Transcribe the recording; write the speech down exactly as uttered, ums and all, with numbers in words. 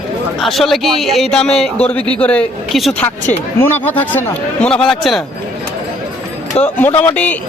আসলে কি এই দামে গরু বিক্রি করে কিছু থাকছে? মুনাফা থাকছে না। মুনাফা থাকছে না। তো মোটামুটি।